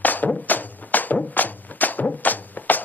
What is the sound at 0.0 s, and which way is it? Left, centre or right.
Music, left.